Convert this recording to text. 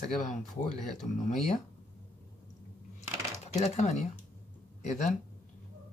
جايبها من فوق اللي هي 800، فكده 8. إذا.